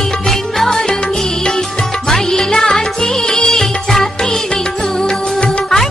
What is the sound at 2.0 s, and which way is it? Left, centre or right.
Music, centre.